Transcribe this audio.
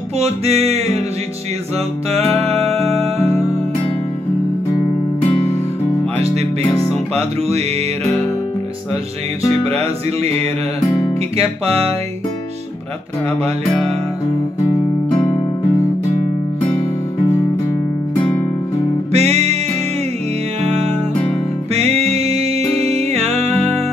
Poder de te exaltar. Mas dê bênção padroeira pra essa gente brasileira que quer paz pra trabalhar. Penha, Penha.